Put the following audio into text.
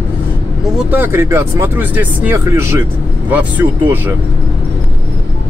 Ну вот так, ребят, смотрю, здесь снег лежит вовсю тоже.